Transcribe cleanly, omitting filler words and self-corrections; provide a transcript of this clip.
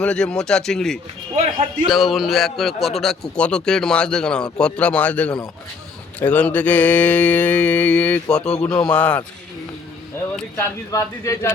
ফেলেছে মোচা চিংড়ি। দেখো বন্ধু, এক করে কতটা কত ক্রেট মাছ দেখে নাও, কতটা মাছ দেখে নাও। এখান থেকে এই কতগুলো মাছ।